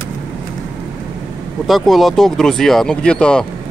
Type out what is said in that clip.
Вот такой лоток, друзья, ну где-то